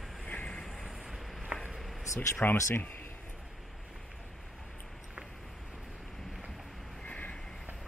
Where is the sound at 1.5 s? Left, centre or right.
Right.